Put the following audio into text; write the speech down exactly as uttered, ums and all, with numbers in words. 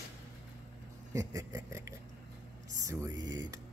Sweet.